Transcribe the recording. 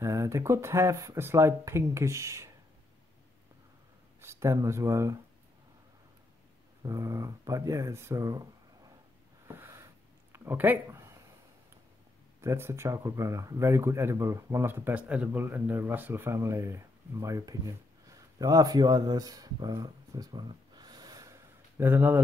They could have a slight pinkish stem as well. But yeah, so okay, that's the Charcoalburner. Very good edible, one of the best edible in the Russell family, in my opinion. There are a few others, but this one. There's another